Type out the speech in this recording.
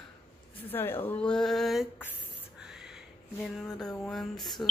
This is how it looks. And then a little 1, 2.